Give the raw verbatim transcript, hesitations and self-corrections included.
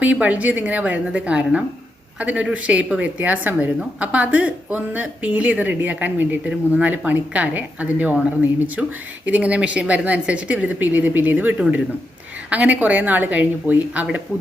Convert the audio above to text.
അപ്പോൾ ഈ ബൾജ് ചെയ്തിങ്ങനെ വരുന്നത് കാരണം അതിനൊരു ഷേപ്പ് വ്യത്യാസം വരുന്നു. അപ്പോൾ അത് ഒന്ന് പീൽ ചെയ്ത് റെഡിയാക്കാൻ വേണ്ടിയിട്ട് ഒരു മൂന്ന് നാല് പണിക്കാരെ അതിന്റെ ഓണർ നിയമിച്ചു. ഇതിങ്ങനെ മെഷീൻ വരുന്നതനുസരിച്ചിട്ട് ഇവരിത് പീൽ ചെയ്ത് പീൽ ചെയ്ത് വിട്ടുകൊണ്ടിരുന്നു. അങ്ങനെ കുറേ നാൾ കഴിഞ്ഞു പോയി. അവിടെ.